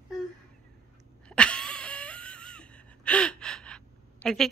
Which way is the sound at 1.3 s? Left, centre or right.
Centre.